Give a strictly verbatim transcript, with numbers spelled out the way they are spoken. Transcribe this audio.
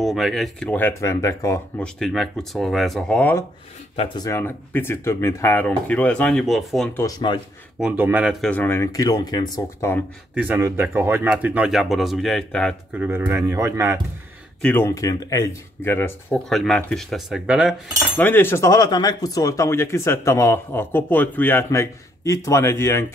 Meg egy kiló hetven deka most így megpucolva ez a hal. Tehát ez olyan picit több, mint három kiló. Ez annyiból fontos, majd mondom menet közben, mert én kilónként szoktam tizenöt deka hagymát, így nagyjából az úgy egy, tehát körülbelül ennyi hagymát. Kilónként egy gereszt fokhagymát is teszek bele. Na mindegy, és ezt a halat már megpucoltam, ugye kiszedtem a, a kopoltyúját, meg itt van egy ilyen